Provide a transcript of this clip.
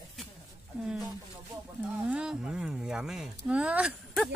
Yummy. Ah.